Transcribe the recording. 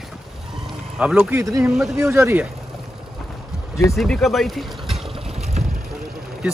आप लोग की इतनी हिम्मत भी हो जा रही है? जेसीबी कब आई थी?